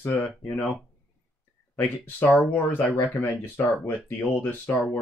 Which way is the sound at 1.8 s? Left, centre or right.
Left.